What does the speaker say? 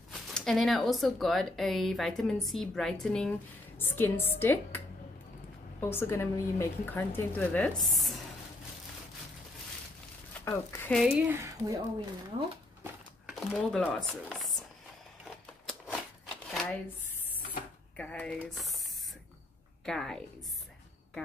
And then I also got a vitamin C brightening skin stick. Also gonna be making content with this. Okay, where are we now? More glasses. Guys, guys, guys.